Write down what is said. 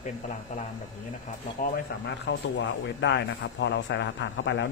เป็นตารางตารางแบบนี้นะครับแล้วก็ไม่สามารถเข้าตัว OS ได้นะครับ พอเราใส่รหัสผ่านเข้าไปแล้ว